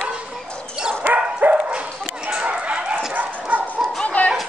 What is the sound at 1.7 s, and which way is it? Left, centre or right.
Dog, right.